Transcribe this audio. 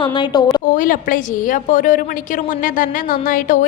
നന്നായിട്ട് oil apply ചെയ്യുക. അപ്പോൾ ഒരു മണിക്കൂർ മുന്നേ തന്നെ നന്നായിട്ട് ഓയിൽ